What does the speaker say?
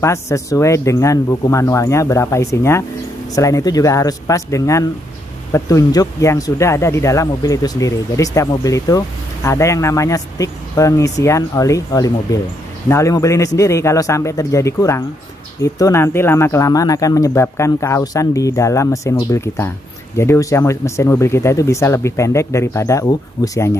Pas sesuai dengan buku manualnya berapa isinya. Selain itu juga harus pas dengan petunjuk yang sudah ada di dalam mobil itu sendiri. Jadi setiap mobil itu ada yang namanya stik pengisian oli mobil. Nah, oli mobil ini sendiri kalau sampai terjadi kurang, itu nanti lama-kelamaan akan menyebabkan keausan di dalam mesin mobil kita. Jadi usia mesin mobil kita itu bisa lebih pendek daripada usianya.